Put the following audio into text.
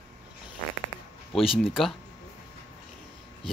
보이십니까?